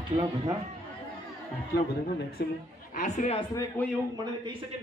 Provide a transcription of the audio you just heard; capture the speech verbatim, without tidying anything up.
આટલા બધા આટલા બધાનો મેક્સિમમ આશરે આશરે કોઈ એવું મને કહી શકે?